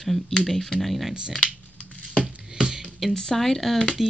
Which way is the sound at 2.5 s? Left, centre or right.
Centre.